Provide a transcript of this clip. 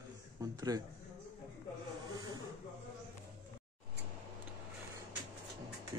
Tre.